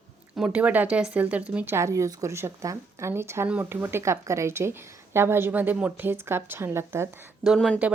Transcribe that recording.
मोठे बटाटे असतील तर तुम्ही 4 यूज करू शकता आणि छान मोठे मोठे काप करायचे. या भाजीमध्ये मोठेच काप छान लागतात. 2 मिनिटे.